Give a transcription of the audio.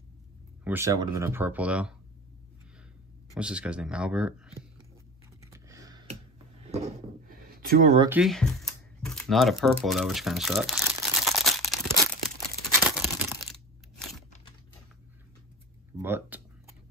Wish that would have been a purple, though. What's this guy's name? Albert. To a rookie. Not a purple, though, which kind of sucks. But.